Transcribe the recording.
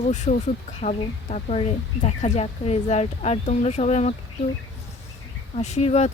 অবশ্য ওষুধ খাবো, তারপরে দেখা যাক রেজাল্ট। আর তোমরা সবাই আমাকে একটু আশীর্বাদ।